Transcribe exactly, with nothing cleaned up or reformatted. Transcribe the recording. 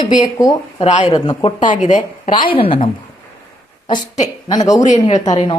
ಬೇಕು, ರಾಯರದನ್ನ ಕೊಟ್ಟಾಗಿದೆ, ರಾಯರನ್ನು ನಂಬು ಅಷ್ಟೇ. ನನಗೆ ಅವ್ರೇನು ಹೇಳ್ತಾರೇನೋ.